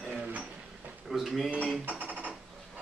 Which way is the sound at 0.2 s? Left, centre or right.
Right.